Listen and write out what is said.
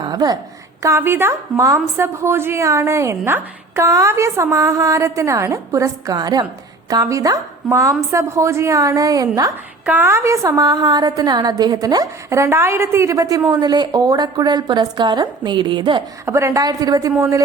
കവിത മാംസഭോജിയാണ് എന്ന കാവ്യ സമാഹാരത്തിനാണ് പുരസ്കാരം. കവിത മാംസഭോജിയാണ് എന്ന കാവ്യ സമാഹാരത്തിനാണ് അദ്ദേഹത്തിന് 2023 ഓടക്കുഴൽ പുരസ്കാരം നേടിയത്. അപ്പൊ 2023